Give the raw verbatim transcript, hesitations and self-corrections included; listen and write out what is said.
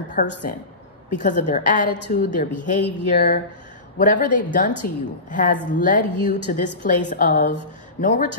Person because of their attitude, their behavior, whatever they've done to you has led you to this place of no return.